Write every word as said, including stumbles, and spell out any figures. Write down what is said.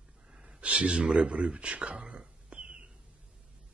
სიზმრებრივ ჩქარად.